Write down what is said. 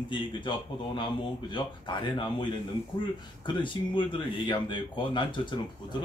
그죠? 포도나무, 그죠? 다래나무 이런 넝쿨 그런 식물들을 얘기하면 되고, 난초처럼 부드러운.